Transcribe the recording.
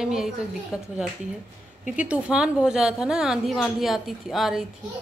में यही तो दिक्कत हो जाती है, क्योंकि तूफान बहुत ज़्यादा था ना, आंधी वांधी आती थी, आ रही थी।